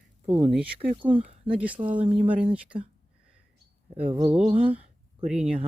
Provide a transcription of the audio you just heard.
Полуничку, яку надіслала мені Мариночка. Волога, коріння.